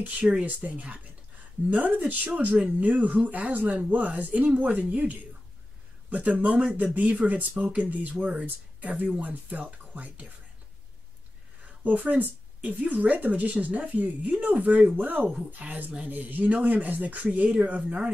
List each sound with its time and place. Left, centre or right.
0.0 s a woman's voice: right
11.6 s a woman's voice: right